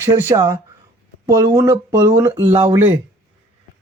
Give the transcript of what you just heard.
अक्षरशः पळवून पळवून लावले.